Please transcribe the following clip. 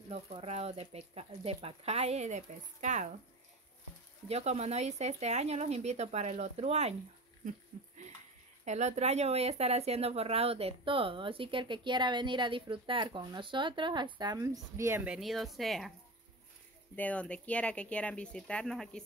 Los forrados de pacaya y de pescado. Yo como no hice este año, los invito para el otro año. El otro año voy a estar haciendo forrados de todo. Así que el que quiera venir a disfrutar con nosotros, están bienvenidos sea. De donde quiera que quieran visitarnos, aquí.